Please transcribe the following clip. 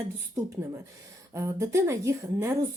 Недоступними. Дитина їх не розуміє.